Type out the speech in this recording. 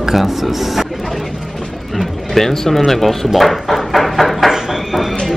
Kansas. Pensa num negócio bom.